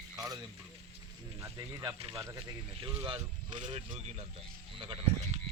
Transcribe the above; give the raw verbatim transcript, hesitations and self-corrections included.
కాళ్ళ దింపుడు. అది తెగింది అప్పుడు వరదక తెగింది. దేవుడు కాదు, గోదలు పెట్టి నూకిండంతా ఉన్న కట్టను కూడా.